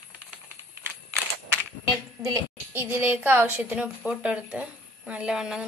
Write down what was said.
ഇതിലേക്ക് ആവശ്യത്തിന് ഉപ്പ് ഇട്ടെടുത്ത് നല്ലവണ്ണം.